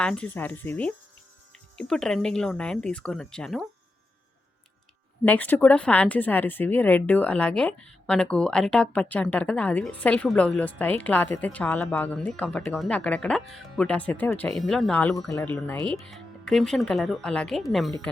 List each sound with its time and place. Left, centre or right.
0.0 s speech: centre
5.2 s speech: centre